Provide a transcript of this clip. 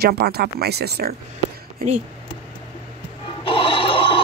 Jump on top of my sister. Ready?